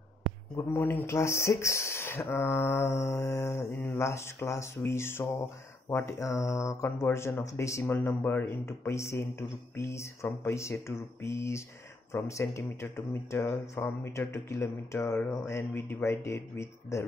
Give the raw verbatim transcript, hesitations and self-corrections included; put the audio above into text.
Good morning, class six. Uh, in last class we saw what uh, conversion of decimal number into paise into rupees, from paise to rupees, from centimeter to meter, from meter to kilometer, and we divided with the.